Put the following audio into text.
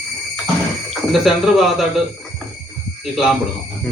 ഇതിന്റെ സെന്റർ ഭാഗത്തായിട്ട് ഈ ക്ലാമ്പ് ഇടണം.